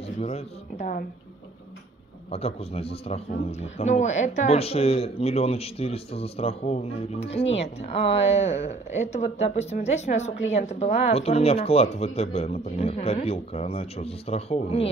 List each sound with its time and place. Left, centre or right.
0.2 s speech: left
2.3 s speech: left